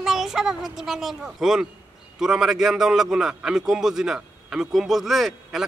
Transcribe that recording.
সভাপতি বানাইবো। হন, তোর আমার জ্ঞান দেওয়ান লাগবো না, আমি কম বুঝি না। আমি কম বুঝলে।